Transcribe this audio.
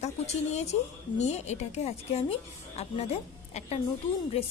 কুচি নিয়েছি, নিয়ে এটাকে আজকে আমি আপনাদের একটা নতুন রেসিপি।